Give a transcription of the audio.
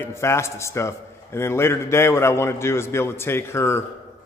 Getting fast at stuff. And then later today, what I want to do is be able to take her.